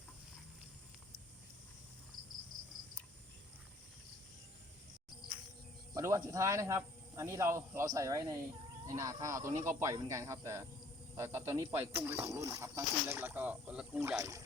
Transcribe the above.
มาดูอันสุดท้ายนะครับ อันนี้เราใส่ไว้ในนาข้าว ตรงนี้ก็ปล่อยเหมือนกันครับ แต่ตอนนี้ปล่อยกุ้งไปสองรุ่นนะครับ ทั้งกุ้งเล็กแล้วก็กุ้งใหญ่